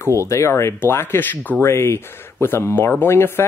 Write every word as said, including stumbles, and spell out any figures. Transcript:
Cool. They are a blackish gray with a marbling effect.